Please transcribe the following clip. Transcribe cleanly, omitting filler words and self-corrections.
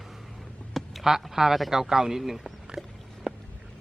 ผ้าก็จะเก่าๆนิดนึง